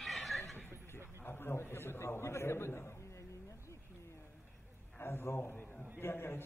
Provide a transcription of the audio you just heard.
Après, on procédera au rappel. Avant une dernière.